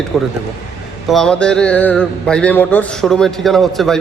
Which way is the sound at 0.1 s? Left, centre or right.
Centre.